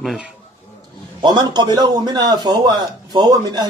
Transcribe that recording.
ماشي. ومن قبله منها فهو من أهل.